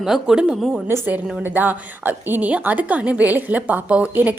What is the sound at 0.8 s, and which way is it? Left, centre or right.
A woman's voice, right.